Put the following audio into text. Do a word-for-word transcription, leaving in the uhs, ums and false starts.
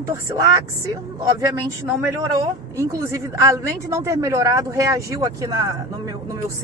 Torsilax, obviamente não melhorou. Inclusive, além de não ter melhorado, reagiu aqui na, no meu, no meu